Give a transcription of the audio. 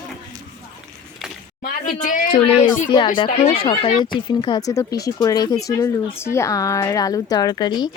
চলে এসেছি। আর দেখো সকালে টিফিন খাচ্ছে, তো পিসি করে রেখেছিল লুচি আর আলুর তরকারি।